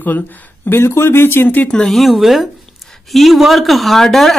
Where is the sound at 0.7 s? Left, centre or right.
Left.